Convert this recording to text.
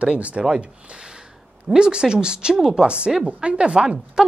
Treino, esteroide, mesmo que seja um estímulo placebo, ainda é válido. Está